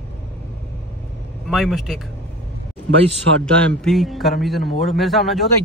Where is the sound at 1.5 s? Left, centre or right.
Centre.